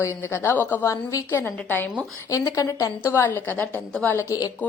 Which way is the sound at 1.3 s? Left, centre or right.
Left.